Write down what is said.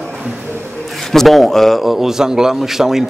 Mas, bom, os angolanos estão em